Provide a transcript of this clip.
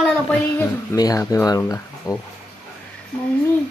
मैं यहाँ पे मारूंगा। ओ। मम्मी।